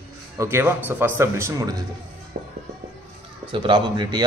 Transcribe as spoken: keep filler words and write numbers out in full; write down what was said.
ஓகேவா? So first subdivision முடிஞ்சுது. So probability.